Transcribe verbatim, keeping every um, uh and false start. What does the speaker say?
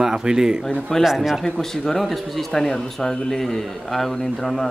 आफैले होइन, पहिला हामी आफै कोसिस गऱ्यौँ, त्यसपछि स्थानीयहरूको सहयोगले आगो नियन्त्रणमा।